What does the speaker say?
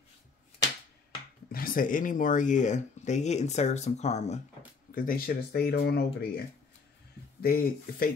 I said, any more, yeah. They getting served some karma because they should have stayed on over there. They fake.